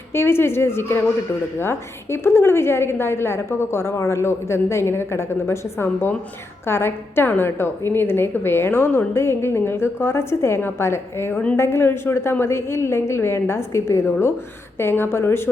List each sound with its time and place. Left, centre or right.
0.1 s a woman's voice: left